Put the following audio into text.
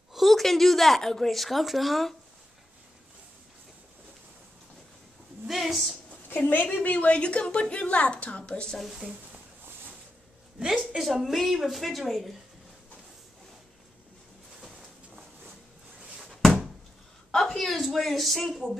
Who can do that? A great sculpture, huh? This can maybe be where you can put your laptop or something. This is a mini refrigerator. Up here is where your sink will be.